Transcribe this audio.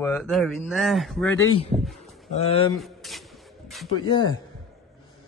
They're in there, ready. But yeah.